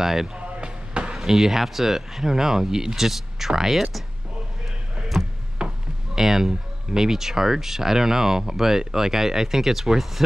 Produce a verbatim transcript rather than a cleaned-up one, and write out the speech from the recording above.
And you have to, I don't know, you just try it and maybe charge. I don't know, but like I, I think it's worth.